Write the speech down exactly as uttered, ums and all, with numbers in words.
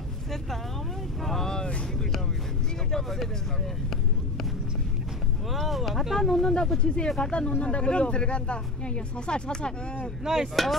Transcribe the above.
됐다. 아, 이걸 잡아야 되는데. 이걸 잡았어야 되는데. 와우, 갖다 놓는다고 치세요. 갖다 놓는다고요. 그럼 들어간다. 야, 야, 사살, 사살. Nice.